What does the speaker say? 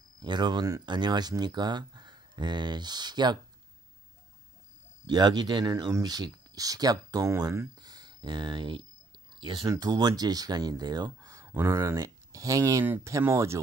여러분 안녕하십니까? 식약 약이 되는 음식 식약동원 62번째 시간인데요. 오늘은 행인 패모죽.